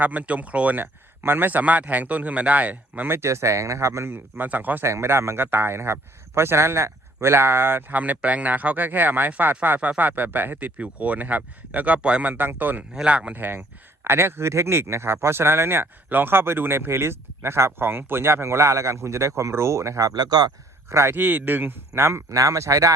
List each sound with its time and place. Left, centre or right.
0.0 s speech: right
1.2 s speech: right
3.1 s speech: right
4.4 s speech: right
4.8 s a man's voice: right
13.1 s speech: right
13.3 s a man's voice: right
20.9 s speech: right
21.2 s a man's voice: right
22.3 s speech: right